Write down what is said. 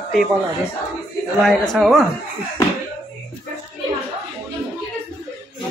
टेबलहरू लागेको छ हो।